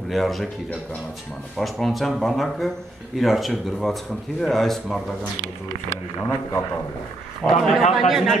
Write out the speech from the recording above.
Լիարժեք իրականացմանը։ Պաշտպանության բանակը իր առջև դրված խնդիրը այս մարտական գործողությունների ժամանակ կատարել է։ Տարբեր քաղաքացիներ։